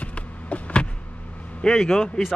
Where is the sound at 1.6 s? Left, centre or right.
Centre.